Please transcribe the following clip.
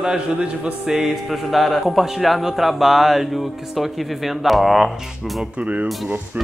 Da ajuda de vocês para ajudar a compartilhar meu trabalho, que estou aqui vivendo da arte, da natureza, das coisas.